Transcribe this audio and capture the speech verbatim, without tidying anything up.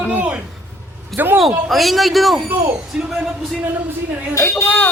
Gusto mo? Ang ingay dun oh. Sino ba yung busina ng busina na yan? Ay, ito nga.